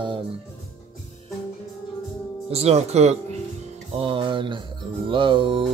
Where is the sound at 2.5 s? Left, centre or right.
Right.